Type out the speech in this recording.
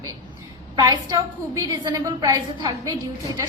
প্রাইসটাও খুবই রিজনেবল প্রাইসে থাকবে, ডিউ টু এটা।